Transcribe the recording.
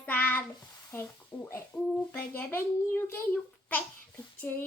400, 105에 500에 106에 600, 107.